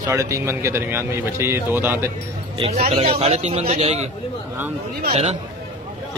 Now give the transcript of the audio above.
3.5 मन के दरमियान में ये बच्चे, ये दो दांत है, 117 के 3.5 मन तो जाएगी है ना।